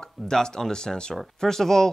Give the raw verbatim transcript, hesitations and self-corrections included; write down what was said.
dust on the sensor. First of all,